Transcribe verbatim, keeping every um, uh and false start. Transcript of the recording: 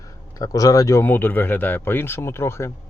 Так, уже радіомодуль виглядає по-іншому трохи.